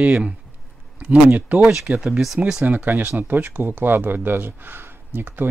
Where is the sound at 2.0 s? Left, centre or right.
Centre.